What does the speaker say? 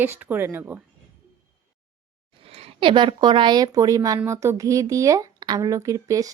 Paste করে নেব। এবার কড়াইয়ে পরিমাণ মতো ঘি দিয়ে আমলকির পেস্ট।